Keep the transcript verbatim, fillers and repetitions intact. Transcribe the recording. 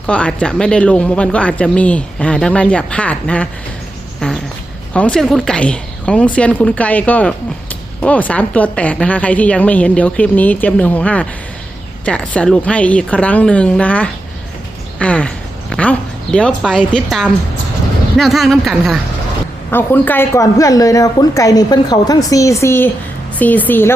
ก็อาจจะไม่ได้ลงบางวันก็อาจจะมีอ่าดังนั้นอย่าพลาดนะ อ่าของเซียนคุณไก่ของเซียนคุณไก่ก็ โอ้สามตัวแตกนะคะ ใครที่ยังไม่เห็นเดี๋ยวคลิปนี้เจี๊ยบหนึ่งหกห้า จะสรุปให้อีกครั้งหนึ่งนะคะ อ่าเอาเดี๋ยวไปติดตาม แนวทางน้ำกันค่ะ เอาคุณไก่ก่อนเพื่อนเลยนะคะคุณไก่นี่เพิ่นเขาทั้ง C C C C แล้ว